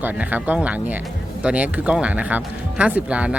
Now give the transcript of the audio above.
ก่อนนะครับ กล้องหลังเนี่ย ตัวนี้คือกล้องหลังนะครับ 50 ล้านนะ